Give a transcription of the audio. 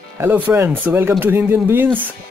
Hello friends, welcome to Hindian Beans.